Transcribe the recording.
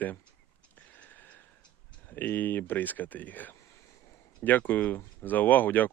І бризкати їх. Дякую за увагу. Дякую.